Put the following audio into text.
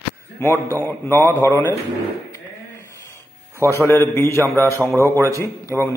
মোট 9 ধরনের ফসলের বীজ আমরা সংগ্রহ করেছি এবং।